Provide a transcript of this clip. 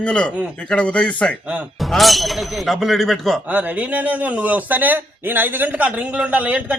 ఇక్కడ ఉదయిస్తాయి. డబ్బులు రెడీ పెట్టుకో. రెడీ. నేను నువ్వు వస్తానే, నేను 5 గంటలకు ఆ రింగులు ఉండాలి. ఏంటి?